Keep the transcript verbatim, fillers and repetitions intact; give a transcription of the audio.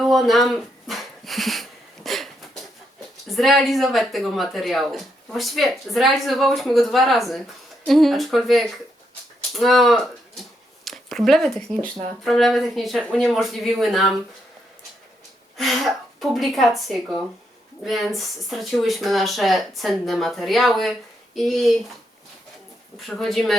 Nam zrealizować tego materiału. Właściwie zrealizowałyśmy go dwa razy. Mhm. Aczkolwiek, no, Problemy techniczne. Problemy techniczne uniemożliwiły nam publikację go. Więc straciłyśmy nasze cenne materiały i przechodzimy.